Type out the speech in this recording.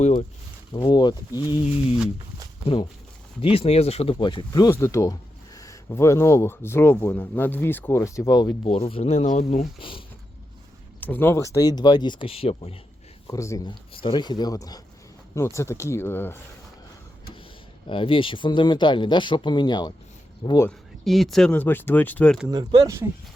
Вот. І, ну, дійсно є за що доплачувати. Плюс до того, в нових зроблено на дві скорості вал відбору, вже не на одну. В нових стоїть два диска зчеплення. Корзина. В старих іде одна. Ну, це такі вещи фундаментальні, да, що поміняли. Вот. І це в нас, бачите, 24.01.